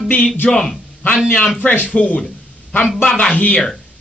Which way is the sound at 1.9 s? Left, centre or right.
Left.